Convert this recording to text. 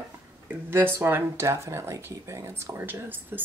This one I'm definitely keeping. It's gorgeous. This